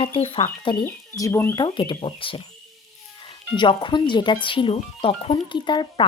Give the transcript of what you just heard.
হাতে ফাঁকতালে জীবনটাও কেটে পড়ছে। যখন যেটা ছিল তখন কি তার।